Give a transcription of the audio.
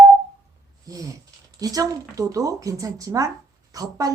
예, 이 정도도 괜찮지만 더 빨리.